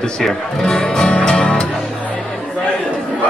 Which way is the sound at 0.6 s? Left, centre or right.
Centre.